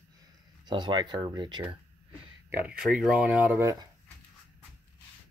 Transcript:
So that's why I curved it here. Got a tree growing out of it.